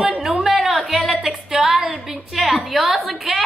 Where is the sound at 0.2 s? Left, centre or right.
Centre.